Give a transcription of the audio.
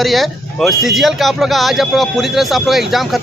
है। और सीजीएल का आप लोग का आज आप लोग का पूरी तरह से आप लोग का एग्जाम खत्म।